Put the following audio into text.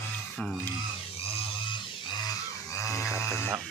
นี่ครับผมเนาะ